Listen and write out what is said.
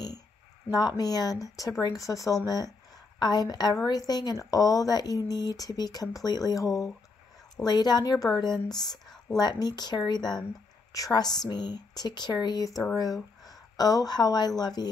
Not man, to bring fulfillment. I am everything and all that you need to be completely whole. Lay down your burdens. Let me carry them. Trust me to carry you through. Oh, how I love you.